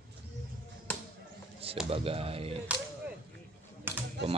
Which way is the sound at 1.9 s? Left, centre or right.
Right.